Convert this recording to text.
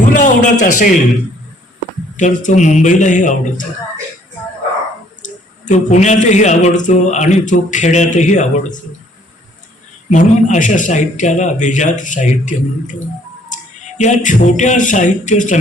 जुहूला आवडत असेल तर तो मुंबईलाही आवडतो, तो पुण्यातही आवडतो आणि तो खेड्यातही आवडतो. म्हणून अशा साहित्याला अभिजात साहित्य म्हणतो. या छोट्या साहित्य.